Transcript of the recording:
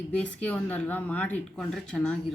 ಬೇಸಿಗೆ ಒಂದಲ್ವಾ, ಮಾಡಿ ಇಟ್ಕೊಂಡ್ರೆ ಚೆನ್ನಾಗಿರುತ್ತೆ.